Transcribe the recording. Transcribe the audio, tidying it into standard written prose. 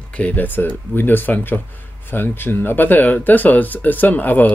Okay, that's a Windows function, but there's some other